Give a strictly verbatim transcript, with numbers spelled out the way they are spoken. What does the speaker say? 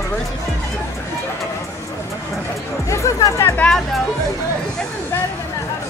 This was not that bad though. This is better than that other.